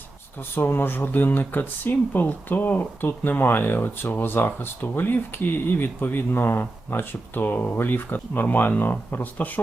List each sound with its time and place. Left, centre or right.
0.5 s speech: left